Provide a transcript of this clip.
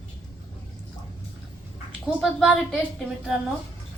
खूपच भारी टेस्ट आहे मित्रांनो.